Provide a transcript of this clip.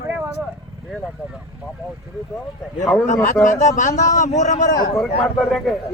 ಹೌದು, ಮತ್ತ ಬಂದ ಮೂರ್ ನಂಬರ್. ಫರಕ್ ಮಾಡ್ತಾರ್ರಿ ಹಂಗ.